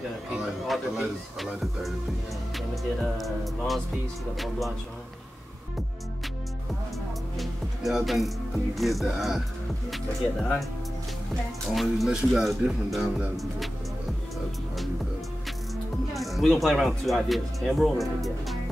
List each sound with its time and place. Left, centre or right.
0.4 s speech: centre
7.3 s music: centre
8.7 s speech: centre
11.7 s speech: centre
15.4 s speech: centre